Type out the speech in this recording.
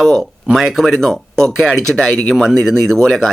മയക്കുമരുന്നോ ഒക്കെ അടിച്ചിട്ടായിരിക്കും വന്നിരുന്ന് ഇതുപോലെ.